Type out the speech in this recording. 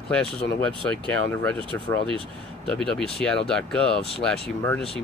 Classes on the website calendar. Register for all these. www.seattle.gov/emergency.